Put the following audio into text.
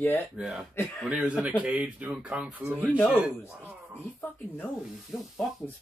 Yet. Yeah. When he was in the cage doing kung fu. So he knows. He fucking knows. You don't fuck with